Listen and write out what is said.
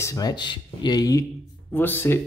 Match, e aí você